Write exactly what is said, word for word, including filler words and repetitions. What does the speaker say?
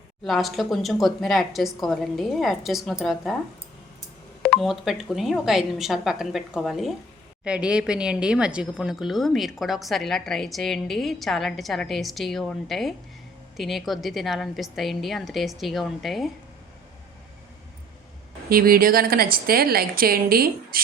లాస్ట్లో కొంచెం కొత్తిమీర యాడ్ చేసుకోవాలండి. యాడ్ చేసుకున్న తర్వాత మూత పెట్టుకుని ఒక ఐదు నిమిషాలు పక్కన పెట్టుకోవాలి. రెడీ అయిపోయినాయండి మజ్జిగ పుణుకులు. మీరు కూడా ఒకసారి ఇలా ట్రై చేయండి. చాలా అంటే చాలా టేస్టీగా ఉంటాయి. తినే కొద్దీ తినాలనిపిస్తాయండి, అంత టేస్టీగా ఉంటాయి. ఈ వీడియో కనుక నచ్చితే లైక్ చేయండి.